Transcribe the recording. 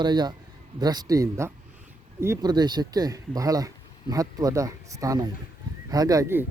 ದೃಷ್ಟಿಯಿಂದ ಈ ಪ್ರದೇಶಕ್ಕೆ ಬಹಳ ಮಹತ್ವದ ಸ್ಥಾನ ಇದೆ. ಹಾಗಾಗಿ.